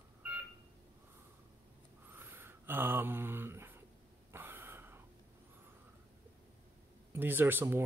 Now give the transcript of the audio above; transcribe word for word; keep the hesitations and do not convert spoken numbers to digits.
Um, these are some more.